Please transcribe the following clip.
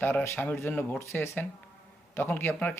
তার স্বামীর জন্য ভোট চেয়েছেন, তখন কি আপনারা